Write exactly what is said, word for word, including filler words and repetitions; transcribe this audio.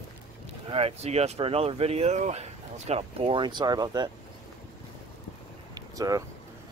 All right, see you guys for another video. That was kind of boring. Sorry about that. So.